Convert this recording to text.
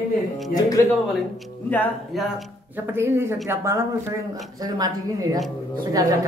Jeglek apa paling? Enggak, ya seperti ini setiap malam sering sering mati gini ya. Seperti ada.